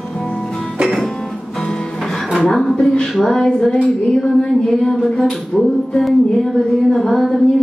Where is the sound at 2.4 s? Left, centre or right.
Centre.